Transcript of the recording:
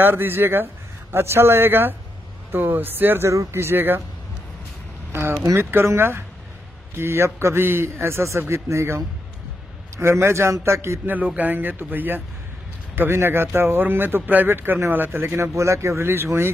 प्यार दीजिएगा, अच्छा लगेगा तो शेयर ज़रूर कीजिएगा। उम्मीद करूंगा कि अब कभी ऐसा सब गीत नहीं गाऊं। अगर मैं जानता कि इतने लोग गाएंगे तो भैया कभी ना गाता, और मैं तो प्राइवेट करने वाला था, लेकिन अब बोला कि अब रिलीज हो ही।